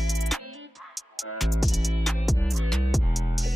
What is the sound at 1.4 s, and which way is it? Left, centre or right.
Music, centre.